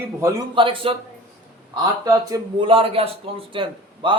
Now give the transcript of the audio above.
Volume correction, আরটা হচ্ছে molar gas constant বা।